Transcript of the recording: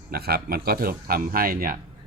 นะครับ มันก็จะทำให้เนี่ย